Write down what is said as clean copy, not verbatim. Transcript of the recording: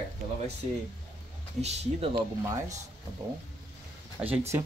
Ela vai ser enchida logo mais, tá bom? A gente sempre